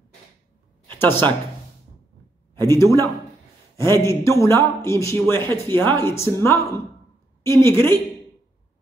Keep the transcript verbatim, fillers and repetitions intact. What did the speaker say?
حتى sac. هذه دولة، هذه الدولة يمشي واحد فيها يتسمى immigré.